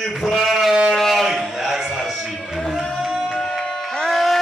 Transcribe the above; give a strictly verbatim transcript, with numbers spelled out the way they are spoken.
優しく。